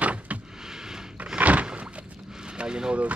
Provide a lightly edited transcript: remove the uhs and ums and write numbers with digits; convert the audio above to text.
Now you know those.